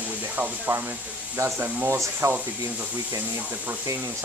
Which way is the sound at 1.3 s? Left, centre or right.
Right.